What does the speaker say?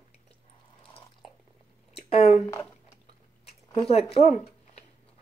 And I was like, oh.